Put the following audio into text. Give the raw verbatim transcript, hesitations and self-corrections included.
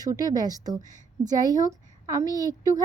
শ্যুটে ব্যস্ত। যাই হোক, আমি একটু।